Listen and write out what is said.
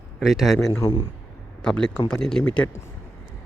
Retirement home public company limited.